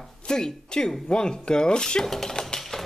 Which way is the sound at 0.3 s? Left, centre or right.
Centre.